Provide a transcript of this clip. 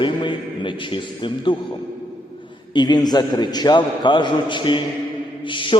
Нечистим духом. І він закричав, кажучи, що